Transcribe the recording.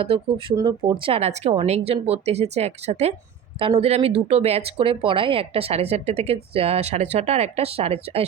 তো খুব সুন্দর পড়ছে। আর আজকে অনেকজন পড়তে এসেছে একসাথে, কারণ ওদের আমি দুটো ব্যাচ করে পড়াই, একটা 4:30 থেকে 6:30 আর একটা।